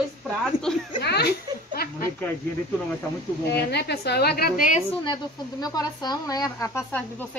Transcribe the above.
Dois pratos. Molecadinha, de tudo, mas tá muito bom. É, né, pessoal? Eu agradeço, né, do fundo do meu coração, né, a passagem de vocês.